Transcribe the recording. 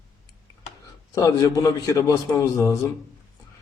Sadece buna bir kere basmamız lazım.